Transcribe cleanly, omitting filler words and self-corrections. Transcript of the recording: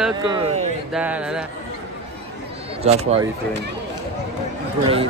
Good. Da, da, da. Joshua, how are you feeling? Great.